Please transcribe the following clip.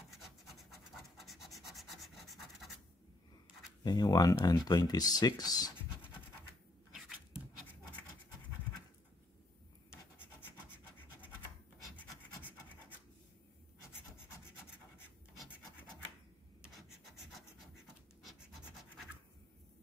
Okay, 1 and 26.